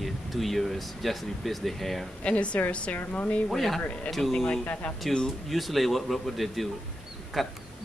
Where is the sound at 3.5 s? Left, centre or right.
Centre.